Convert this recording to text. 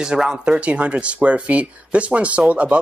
Is around 1,300 square feet. This one sold above